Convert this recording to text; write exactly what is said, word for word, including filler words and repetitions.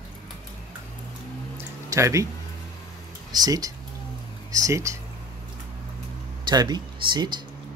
Toby, sit, sit. Toby, sit.